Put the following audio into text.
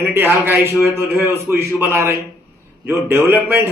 Community hall का issue है तो जो है उसको इशू बना रहे हैं। जो डेवलपमेंट।